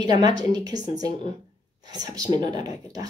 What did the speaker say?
Wieder matt in die Kissen sinken. Was habe ich mir nur dabei gedacht?